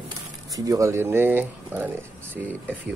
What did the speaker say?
Video kali ini mana nih si FU.